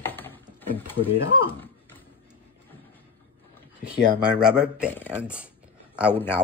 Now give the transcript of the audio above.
And put it on. So here are my rubber bands. I will now